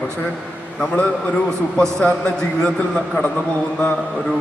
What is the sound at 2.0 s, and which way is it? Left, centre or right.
Speech, left.